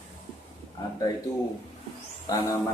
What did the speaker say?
Ada itu tanaman.